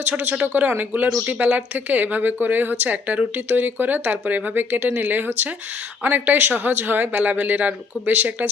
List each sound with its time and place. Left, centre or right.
0.4 s speech: right